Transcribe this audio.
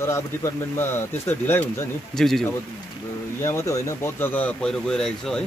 तर अब डिपार्टमेन्टमा त्यस्तै ढिलाइ हुन्छ नि। ज्यू ज्यू। अब यहाँ मात्रै होइन, बहुत जग्गा पहिरो गइरहेको छ है।